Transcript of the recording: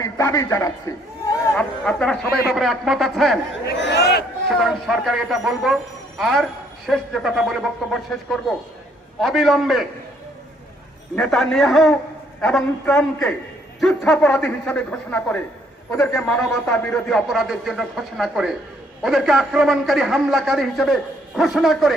দাবি জানাচ্ছি। আপনারা সবাই ব্যাপারে একমত আছেন? সুতরাং সরকার এটা বলবো। আর শেষ যে কথা বলে বক্তব্য শেষ করব, অবিলম্বে নেতানিয়াহু এবং ট্রাম্পকে যুদ্ধাপরাধী হিসেবে ঘোষণা করে, ওদেরকে মানবতা বিরোধী অপরাধের জন্য ঘোষণা করে, ওদেরকে আক্রমণকারী হামলাকারী হিসেবে ঘোষণা করে।